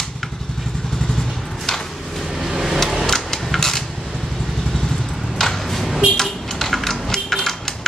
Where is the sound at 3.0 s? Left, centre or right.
Centre.